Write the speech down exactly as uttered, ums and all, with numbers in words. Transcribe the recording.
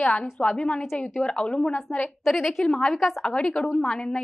आणि स्वाभिमानीच्या युतीवर अवलंबून असणार आहे. तरी देखील महाविकास आघाडीकडून मानेंना.